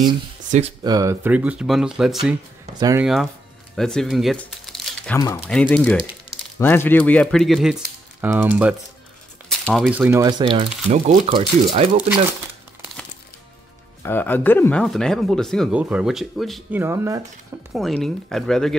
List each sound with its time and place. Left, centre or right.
0.5 s speech: right; by 2.3 s centre
2.8 s speech: centre
3.7 s speech: centre; by 12.0 s right
14.0 s speech: centre
16.8 s speech: centre
17.7 s speech: centre